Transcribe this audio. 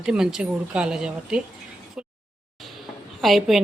మంచిగా ఉడకాలి కాబట్టి అయిపోయిన.